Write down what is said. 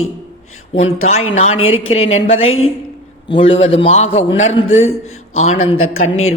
உன் தாய் நான் இருக்கிறேன் என்பதை முழுவதுமாக உணர்ந்து ஆனந்த கண்ணீர்.